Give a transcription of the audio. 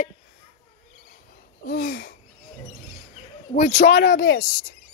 We tried our best.